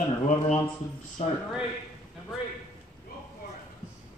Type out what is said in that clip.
Whoever wants to start. Number 8. Number 8. Go for it.